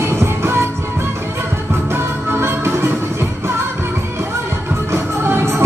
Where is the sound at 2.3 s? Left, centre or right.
Right.